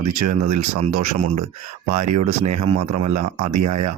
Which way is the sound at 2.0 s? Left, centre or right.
Right.